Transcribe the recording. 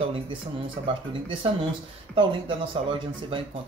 O link desse anúncio, abaixo do link desse anúncio, tá o link da nossa loja, onde você vai encontrar.